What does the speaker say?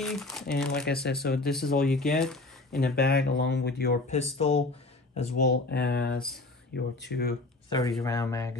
And like I said, so this is all you get in a bag along with your pistol, as well as your two 30 round magazines.